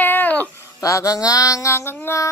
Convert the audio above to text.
วปากก็งางงางง